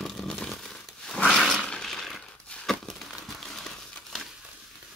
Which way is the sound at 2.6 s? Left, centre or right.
Centre.